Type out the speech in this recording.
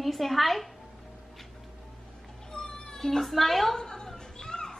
Can you say hi? Can you smile?